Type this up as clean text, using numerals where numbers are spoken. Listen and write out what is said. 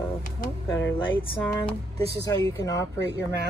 Oh, got our lights on. This is how you can operate your